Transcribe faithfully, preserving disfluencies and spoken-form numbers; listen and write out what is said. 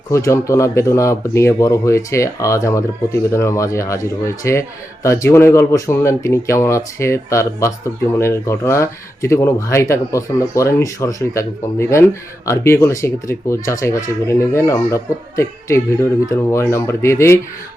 যন্ত্রণা বেদনা নিয়ে বড় হয়েছে, আজ আমাদের প্রতিবেদনের মাঝে হাজির হয়েছে। তার জীবনের গল্প শুনলেন, তিনি কেমন আছে, তার বাস্তব জীবনের ঘটনা। যদি কোনো ভাই তাকে পছন্দ করেন, সরাসরি তাকে ফোন দিবেন, আর বিয়ে করলে সেক্ষেত্রে একটু যাচাই বাছাই করে নেবেন। আমরা প্রত্যেকটি ভিডিওর ভিতরে মোবাইল নাম্বার দিয়ে দিই।